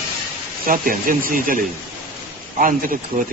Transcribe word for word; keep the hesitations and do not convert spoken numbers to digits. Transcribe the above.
需要点进去这里，按这个科。